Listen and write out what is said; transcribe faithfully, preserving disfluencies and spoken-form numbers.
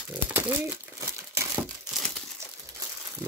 Okay.